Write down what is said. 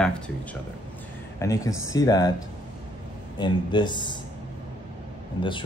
To each other. And you can see that in this.